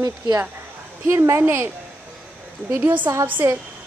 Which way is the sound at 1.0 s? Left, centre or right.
Right.